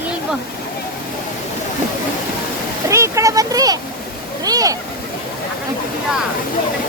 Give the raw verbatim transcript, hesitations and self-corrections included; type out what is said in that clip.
ರೀ, ಈ ಕಡೆ ಬನ್ರಿ ರೀ.